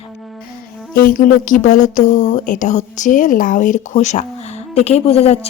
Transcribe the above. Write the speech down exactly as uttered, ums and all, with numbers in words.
এইগুলো কি বলতো? এটা হচ্ছে লাউয়ের খোসা, দেখেই বোঝা যাচ্ছে।